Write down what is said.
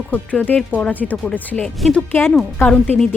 ক্ষত্রিয়দের পরাজিত করেছিলেন। কিন্তু কেন? কারণ তিনি